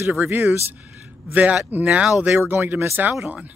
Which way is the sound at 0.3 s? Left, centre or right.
Right.